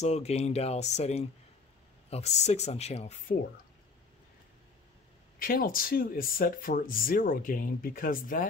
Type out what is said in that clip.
Slow gain dial setting of 6 on channel 4. Channel 2 is set for 0 gain because that